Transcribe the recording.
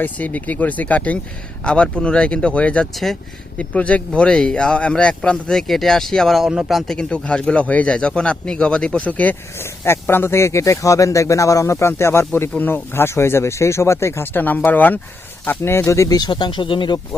বিক্রি করেছি কাটিং, আবার পুনরায় কিন্তু হয়ে যাচ্ছে। এই প্রজেক্ট ভরেই আমরা এক প্রান্ত থেকে কেটে আসি, আবার অন্য প্রান্তে কিন্তু ঘাসগুলো হয়ে যায়। যখন আপনি গবাদি পশুকে এক প্রান্ত থেকে কেটে খাওয়াবেন, দেখবেন আবার অন্য প্রান্তে আবার পরিপূর্ণ ঘাস হয়ে যাবে। সেই সবাতে ঘাসটা নাম্বার 1। আপনি যদি 20% জমির